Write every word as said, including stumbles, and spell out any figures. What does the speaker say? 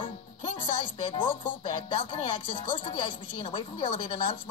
King-size bed, whirlpool bath, balcony access, close to the ice machine, away from the elevator, non-smoking.